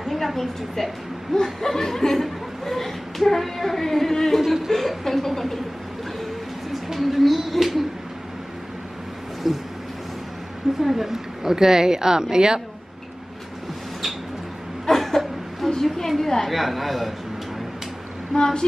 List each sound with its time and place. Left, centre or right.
0.0 s a woman's voice: centre
1.3 s speech: centre
6.7 s a sound: centre
9.5 s speech: centre
10.8 s a woman's voice: centre; by 12.6 s right
14.9 s a sound: centre
16.5 s speech: centre
18.3 s speech: left